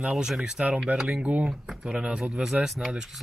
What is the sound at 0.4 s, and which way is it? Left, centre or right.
Speech, centre.